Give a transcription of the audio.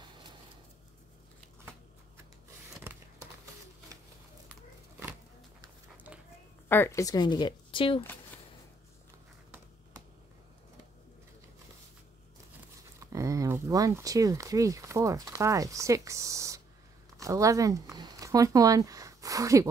Art is going to get 2. And then 1, 2, 3, 4, 5, 6, 11, 21, 41.